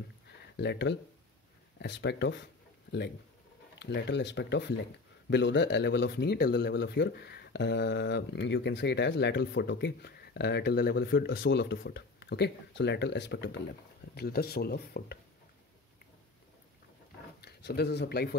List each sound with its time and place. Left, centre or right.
0.6 s speech: left
3.8 s speech: left
17.4 s speech: left